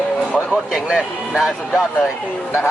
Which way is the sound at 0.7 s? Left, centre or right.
Centre.